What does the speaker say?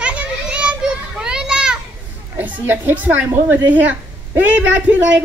Altså, jeg kan ikke svare imod med det her. Ved I hvad, Peter?